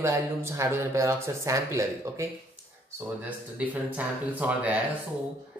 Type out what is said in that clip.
Volumes hydrogen peroxide sample అది. Okay, so just different samples are there. So